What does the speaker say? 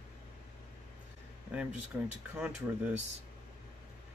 I'm just going to contour this.